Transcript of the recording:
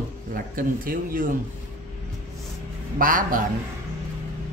Là kinh thiếu dương bá bệnh.